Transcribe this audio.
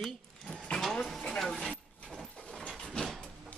Doors closing.